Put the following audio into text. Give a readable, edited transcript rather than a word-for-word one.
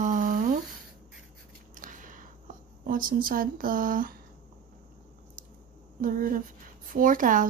What's inside the root of 4,000?